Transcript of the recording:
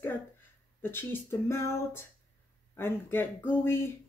Get the cheese to melt and get gooey.